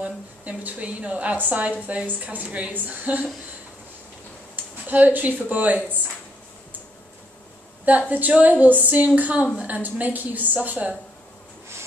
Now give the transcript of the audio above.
In between or outside of those categories. Poetry for Boys. That the joy will soon come and make you suffer.